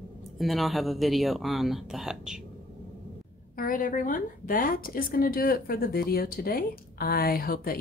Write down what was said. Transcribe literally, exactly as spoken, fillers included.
And then I'll have a video on the hutch. All right, everyone, that is gonna do it for the video today. I hope that